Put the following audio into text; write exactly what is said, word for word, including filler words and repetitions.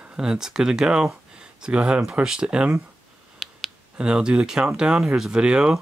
And it's good to go. So go ahead and push the M, and it'll do the countdown. Here's a video.